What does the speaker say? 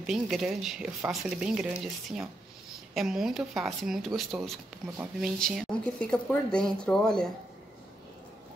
Bem grande, eu faço ele bem grande assim, ó. É muito fácil, muito gostoso comer com uma pimentinha. Como que fica por dentro, olha.